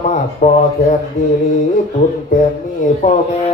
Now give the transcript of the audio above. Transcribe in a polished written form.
มากบ่แค้นดีหลี บุญแปงมีพ่อแม่